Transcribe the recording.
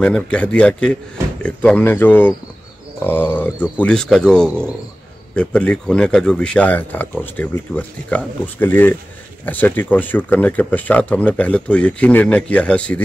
मैंने कह दिया कि एक तो हमने जो पुलिस का जो पेपर लीक होने का जो विषय आया था कांस्टेबल की भर्ती का, तो उसके लिए एसआईटी कॉन्स्टिट्यूट करने के पश्चात हमने पहले तो एक ही निर्णय किया है, सीधी।